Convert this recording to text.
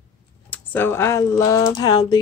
So I love how